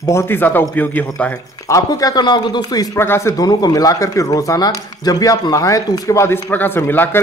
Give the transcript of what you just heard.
बहुत ही ज्यादा उपयोगी होता है। आपको क्या करना होगा दोस्तों, इस प्रकार से दोनों को मिलाकर के रोजाना जब भी आप नहाए तो उसके बाद इस प्रकार से मिलाकर।